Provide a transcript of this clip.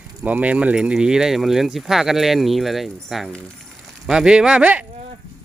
บ่แม่นมันเล่นดีๆได้ มันเล่นสิพากันแล่นหนีแล้วได้สร้างนี่ มาพี่ มาพี่